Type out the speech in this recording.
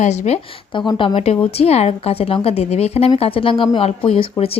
আসবে তখন টমেটো কুচি আর কাঁচা লঙ্কা দিয়ে দেবে। এখানে আমি কাঁচা লঙ্কা অল্প ইউজ করেছি।